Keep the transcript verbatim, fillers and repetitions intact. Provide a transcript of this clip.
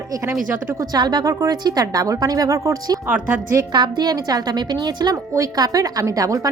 এখানে আমি যতটুকু চাল ব্যবহার করেছি তার ডাবল পানি ব্যবহার করছি, অর্থাৎ যে কাপ দিয়ে আমি চালটা মেপে নিয়েছিলাম ওই কাপের আমি ডাবল পানি।